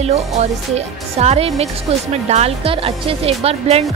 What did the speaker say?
लो और इसे सारे मिक्स को इसमें डालकर अच्छे से एक बार ब्लेंड।